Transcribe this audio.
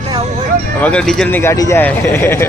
વગર ડીઝલની ગાડી જાય.